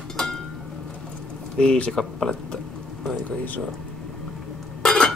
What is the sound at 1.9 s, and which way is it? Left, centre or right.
Speech, centre.